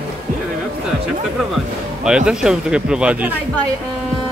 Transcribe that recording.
Nie wiem, jak chcesz, jak chcę prowadzić. A ja też chciałbym trochę prowadzić. Can I buy?